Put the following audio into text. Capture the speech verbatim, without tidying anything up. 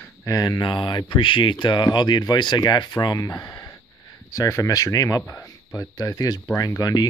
And uh, I appreciate uh, all the advice I got from, sorry if I messed your name up, but I think it's Brian Gundy.